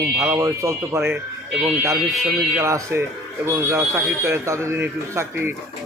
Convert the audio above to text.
ভালোভাবে চলতে পারে এবং গার্মেন্টস শ্রমিক যারা আছে এবং যারা চাকরি করে তাদের জন্য একটু চাকরি।